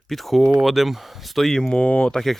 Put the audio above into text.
Підходимо, стоїмо, так як.